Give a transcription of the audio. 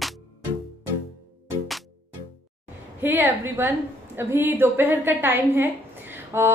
Hey everyone, अभी दोपहर का टाइम है।